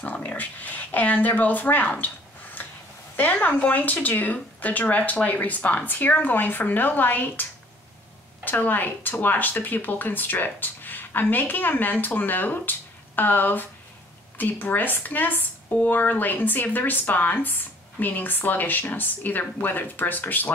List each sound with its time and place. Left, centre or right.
0.0 s speech: left
3.2 s speech: left
8.5 s speech: left